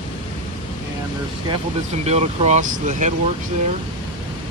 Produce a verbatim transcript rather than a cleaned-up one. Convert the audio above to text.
And there's scaffold that's been built across the headworks there.